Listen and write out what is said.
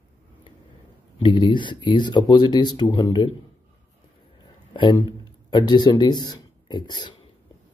Degrees is opposite is 200 and adjacent is x.